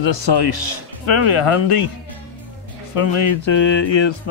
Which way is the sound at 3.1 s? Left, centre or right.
Left.